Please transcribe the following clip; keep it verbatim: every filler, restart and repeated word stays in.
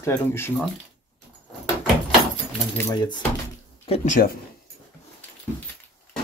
Kleidung ist schon an. Und dann gehen wir jetzt Ketten schärfen.